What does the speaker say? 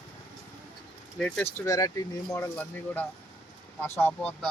Latest variety, new model అన్నీ కూడా మా షాప్ వద్ద.